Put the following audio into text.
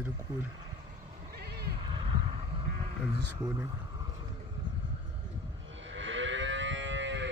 Dziri kure, hadzisi kuoneka.